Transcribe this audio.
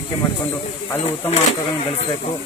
ಆಯ್ಕೆ ಮಾಡಿಕೊಂಡು ಅಲ್ಲೂ ಉತ್ತಮ ಅಂಕಗಳನ್ನು ಗಳಿಸಬೇಕು.